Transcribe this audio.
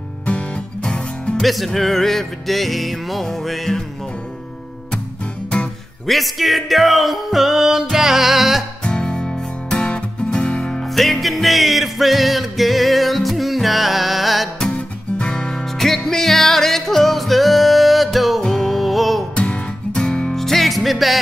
Missing her every day more and more. Whiskey don't run dry. I think I need a friend again tonight. She kicked me out and closed the door. She takes me back.